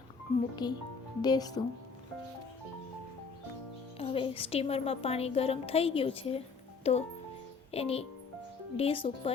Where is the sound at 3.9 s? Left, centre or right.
Left.